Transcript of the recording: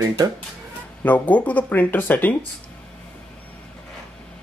Printer. Now go to the printer settings.